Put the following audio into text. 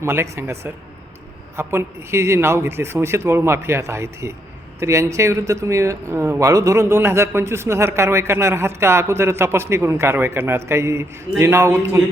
मला एक सांगा सर, आपण हे जे नाव घेतले संशयित वाळू माफियात आहेत हे, तर यांच्याविरुद्ध तुम्ही वाळू धरून 2025नुसार कारवाई करणार आहात का अगोदर तपासणी करून कारवाई करणार आहात? काही जे नाव?